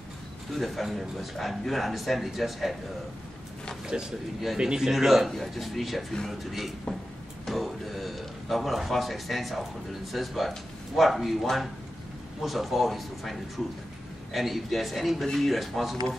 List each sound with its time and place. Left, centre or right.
0.6 s speech: centre
3.9 s a man's voice: centre
7.4 s a sound: centre
10.1 s speech: centre